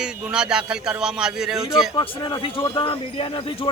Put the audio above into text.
ગુના દાખલ કરવામાં આવી રહ્યો છે. વિરોધ પક્ષને નથી છોડતા, મીડિયા નથી છોડતા.